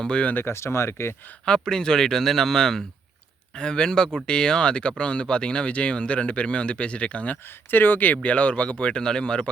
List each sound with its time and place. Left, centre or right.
0.0 s speech: centre
0.4 s speech: left
1.5 s speech: centre
7.7 s speech: left; by 9.5 s centre